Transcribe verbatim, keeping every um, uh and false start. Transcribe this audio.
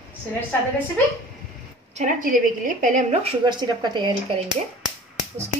So let's start the recipe. छन्नट jalebi के लिए पहले हम लोग शुगर सिरप का तैयारी करेंगे। उसके